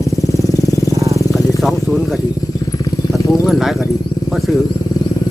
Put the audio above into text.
ก็สิ20ก็สิ คันผู้เงินหลายก็สิพอซื้อ